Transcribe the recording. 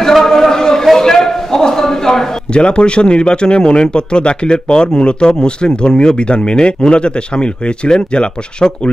জেলা পরিষদ নির্বাচনে মনোনয়নপত্র দাখিলের পর মূলত মুসলিম ধর্মীয় বিধান মেনে মুনাজাতে সামিল হয়েছিলেন জেলা প্রশাসক।